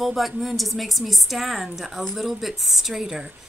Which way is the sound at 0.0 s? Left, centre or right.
Centre.